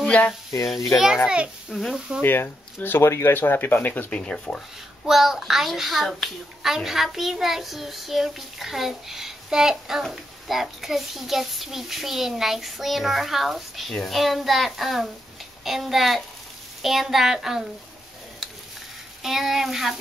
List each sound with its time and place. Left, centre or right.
0.5 s a child's voice: left
0.9 s a child's voice: centre
1.2 s a child's voice: right
1.7 s a child's voice: centre
2.2 s speech: left
3.0 s speech: left
3.3 s speech: left
4.1 s speech: centre
5.0 s a child's voice: centre
19.2 s speech: centre